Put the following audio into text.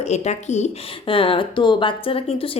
এটা কি? তো বাচ্চারা কিন্তু।